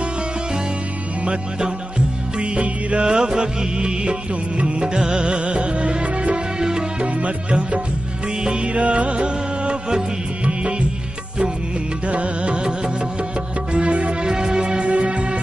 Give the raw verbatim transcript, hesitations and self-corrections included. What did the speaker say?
ꯃꯇꯝ ꯀꯨꯏꯔꯕꯒꯤ ꯇꯨꯡꯗ, ꯃꯇꯝ ꯀꯨꯏꯔꯕꯒꯤ ꯇꯨꯡꯗ।